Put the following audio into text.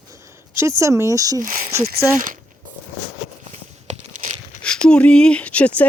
Чи це миші, чи це щурі, чи це.